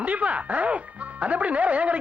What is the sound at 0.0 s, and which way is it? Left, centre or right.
Speech, right.